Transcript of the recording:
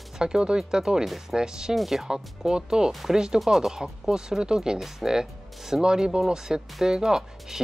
先ほど言った通りですね、新規発行とクレジットカード発行する時にですね、スマリボの設定が非